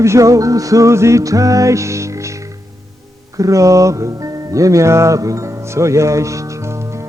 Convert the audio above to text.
Wziął Suzy cześć, krowy nie miały co jeść.